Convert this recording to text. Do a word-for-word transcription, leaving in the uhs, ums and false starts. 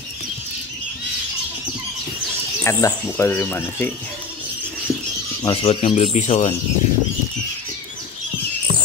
Eh dah, buka dari mana sih? Males buat ngambil pisau kan.